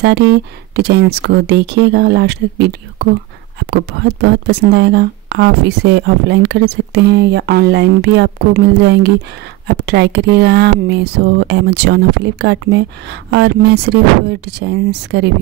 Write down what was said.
सारे डिजाइन्स को देखिएगा लास्ट तक वीडियो को, आपको बहुत बहुत पसंद आएगा। आप इसे ऑफलाइन कर सकते हैं या ऑनलाइन भी आपको मिल जाएंगी। आप ट्राई करिएगा मीशो, अमेज़न और फ्लिपकार्ट में। और मैं सिर्फ डिजाइन्स का रिव्यू।